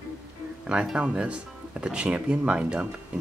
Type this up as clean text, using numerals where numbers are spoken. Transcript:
And I found this at the Champion Mine Dump in